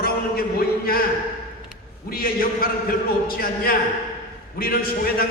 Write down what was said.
돌아오는 게 뭐 있냐? 우리의 역할은 별로 없지 않냐? 우리는 소외당.